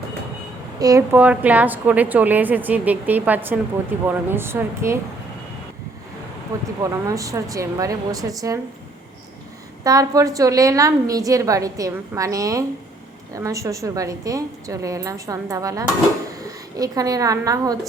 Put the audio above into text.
এরপর ক্লাস করে চলে এসেছি, দেখতেই পাচ্ছেন পতি পরমেশ্বরকে। পতি পরমেশ্বর চেম্বারে বসেছেন। তারপর চলে এলাম নিজের বাড়িতে, মানে আমার শ্বশুর বাড়িতে চলে এলাম সন্ধ্যাবেলা। এখানে রান্না হচ্ছে।